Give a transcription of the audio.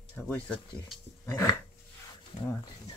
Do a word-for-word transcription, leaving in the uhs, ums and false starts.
자고 있었지? 어, 진짜.